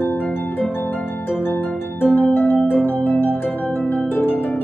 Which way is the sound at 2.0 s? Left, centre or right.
Left.